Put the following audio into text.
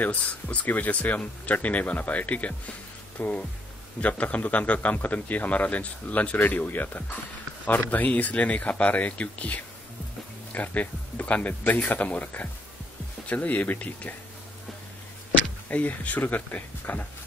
उसकी वजह से हम चटनी नहीं बना पाए, ठीक है। तो जब तक हम दुकान का काम ख़त्म किए हमारा लंच रेडी हो गया था। और दही इसलिए नहीं खा पा रहे हैं क्योंकि घर पे दुकान में दही ख़त्म हो रखा है। चलो ये भी ठीक है, आइए शुरू करते हैं खाना।